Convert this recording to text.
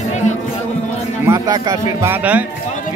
माता का आशीर्वाद है।